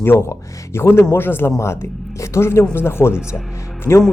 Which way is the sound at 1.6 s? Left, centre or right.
Left.